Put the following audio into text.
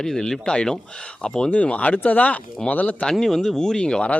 இது லிஃப்ட் ஆகிடும். அப்போ வந்து அடுத்ததாக முதல்ல தண்ணி வந்து ஊறி இங்கே வராது.